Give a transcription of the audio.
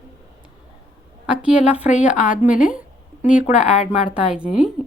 ಅಕ್ಕಿ ಎಲ್ಲ ಫ್ರೈ ಆದಮೇಲೆ ನೀರು ಕೂಡ ಆ್ಯಡ್ ಮಾಡ್ತಾ ಇದ್ದೀನಿ.